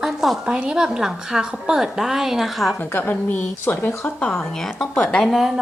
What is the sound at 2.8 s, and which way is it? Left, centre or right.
A woman's voice, left.